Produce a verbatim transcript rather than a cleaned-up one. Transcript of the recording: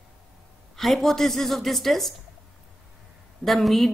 Hypothesis of this test: the median